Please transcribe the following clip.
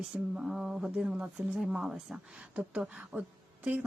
8 годин вона цим займалася. Тобто, от тих.